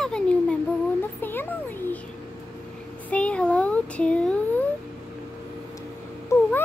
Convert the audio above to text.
Have a new member in the family. Say hello to.